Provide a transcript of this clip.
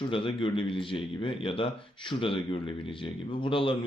Şurada da görülebileceği gibi ya da şurada da görülebileceği gibi. Buraların